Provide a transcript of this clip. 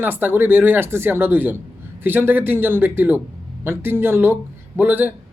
নাস্তা করে বের হয়ে আসতেছি আমরা দুইজন, পিছন থেকে তিনজন ব্যক্তি লোক, মানে তিনজন লোক বললো যে।